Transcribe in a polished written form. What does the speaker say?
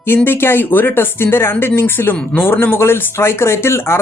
ഇന്ത്യക്കായി ഒരു ടെസ്റ്റിന്റെ 2 ഇന്നിംഗ്സിലും 100-ന് മുകളിൽ സ്ട്രൈക്ക് റേറ്റിൽ.